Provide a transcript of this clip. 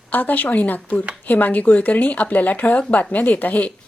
आकाशवाणी नागपूर. हेमांगी कुलकर्णी आपल्याला ठळक बातम्या देत आहे.